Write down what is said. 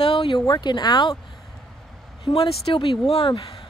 Though you're working out, you want to still be warm.